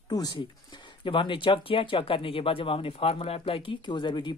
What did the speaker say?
2 से। जब हमने चेक किया, चेक करने के बाद जब हमने फार्मूला अप्लाई की, क्यू ज़रब डी।